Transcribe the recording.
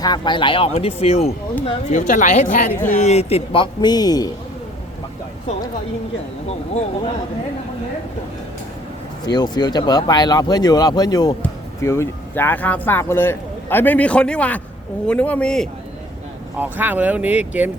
ชากไปไหลออกมาที่ฟิล ฟิลจะไหลให้แทนอีกทีติดบล็อกมี่ ส่งให้เขายิงเฉยเลยผมงงมาก ฟิลฟิลจะเบิร์ไปรอเพื่อนอยู่รอเพื่อนอยู่ ฟิลจะข้ามฟากไปเลยเอ้ยไม่มีคนนี่หว่าโอ้โหนึกว่ามี ออกข้างไปแล้ววันนี้เกม